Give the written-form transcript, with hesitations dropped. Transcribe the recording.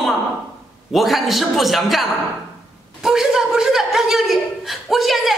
吗？我看你是不想干了。不是的，不是的，张经理，我现在。